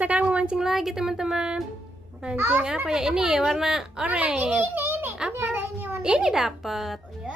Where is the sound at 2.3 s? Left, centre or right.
Right.